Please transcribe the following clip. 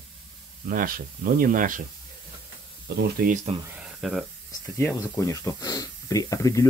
Наши, но не наши. Потому что есть там какая-то статья в законе, что при определенном